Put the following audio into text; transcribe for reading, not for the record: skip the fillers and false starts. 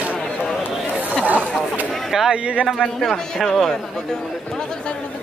Ka iye jana mente bante ho.